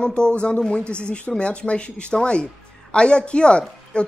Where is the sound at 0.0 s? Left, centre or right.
Centre.